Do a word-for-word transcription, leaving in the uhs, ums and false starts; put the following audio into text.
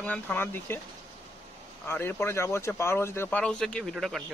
থানার দিকে। আর এরপরে যাবো হচ্ছে পাওয়ার হাউস দিকে। পাওয়ার হাউসে গিয়ে ভিডিওটা কন্টিনিউ।